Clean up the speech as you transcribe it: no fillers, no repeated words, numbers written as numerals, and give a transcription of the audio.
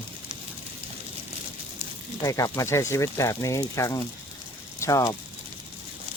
ได้กลับมาใช้ชีวิตแบบนี้อีกครั้ง ชอบ